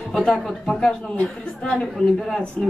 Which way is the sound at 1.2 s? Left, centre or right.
Left.